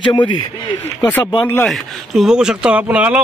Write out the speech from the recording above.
मध्ये कसा बांधलाय तुम्ही बघू शकता. आपण आला.